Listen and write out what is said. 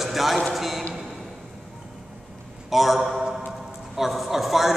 Dive team, our fire